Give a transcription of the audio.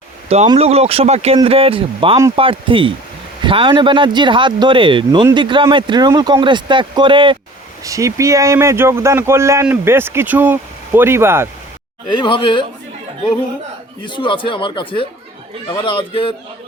তমলুক লোকসভা কেন্দ্রের বাম প্রার্থী সায়ন ব্যানার্জির হাত ধরে নন্দীগ্রামে তৃণমূল কংগ্রেস ত্যাগ করে সিপিআইএমে যোগদান করলেন বেশ কিছু পরিবার। এইভাবে বহু ইস্যু আছে আমার কাছে। এবারে আজকে।